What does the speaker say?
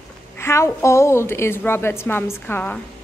How old is Robert's mum's car?